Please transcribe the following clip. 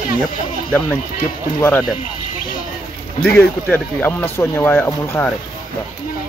Ñëpp dem nañ ci képp ku ñu war a dem. Liggéey ku tedd ki am na soññe waaye amul xaare waaw.